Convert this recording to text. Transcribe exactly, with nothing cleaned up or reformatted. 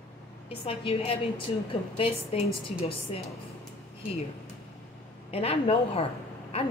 It's like you're having to confess things to yourself here. And I know her. I